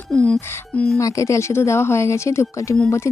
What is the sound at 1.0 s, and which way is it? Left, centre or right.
Speech, left.